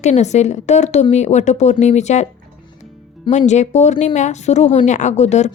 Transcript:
नसेल तर तुम्ही वटपौर्णिमेच्या म्हणजे पौर्णिमा सुरू होण्या अगोदर.